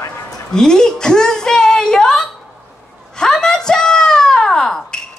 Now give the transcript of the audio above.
行くぜよ浜町。